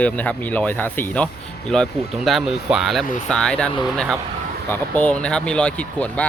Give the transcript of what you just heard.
มนะครับ มีรอยทาสีเนาะมีรอยผุตรงด้านมือขวาและมือซ้ายด้านนู้นนะครับฝากระโปรงนะครับ มีรอยขีดข่วนบ้าง